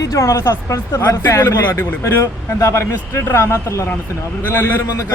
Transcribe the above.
Genre suspense thriller, അടിപൊളി പടം, അടിപൊളി പടം. ഒരു എന്താ പറയുക, മിസ്റ്ററി ഡ്രാമ ത്രില്ലറാണ് സിനിമ. ഇതെല്ലാവരും വന്ന്.